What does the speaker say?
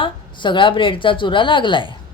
सगळा ब्रेडचा चुरा लागला आहे.